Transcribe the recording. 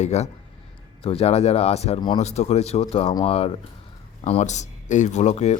জায়গা। তো যারা যারা আসার মনস্থ করেছো, তো আমার আমার এই ব্লগের।